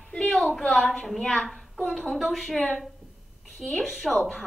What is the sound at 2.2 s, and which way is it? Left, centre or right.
Speech, centre.